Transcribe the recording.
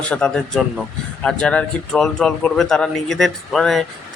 তাদের জন্য। আর যারা আর কি ট্রল ট্রল করবে তারা নিজেদের মানে।